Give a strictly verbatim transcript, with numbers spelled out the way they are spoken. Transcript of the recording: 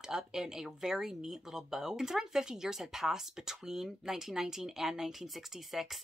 Up in a very neat little bow. Considering fifty years had passed between nineteen nineteen and nineteen sixty-six,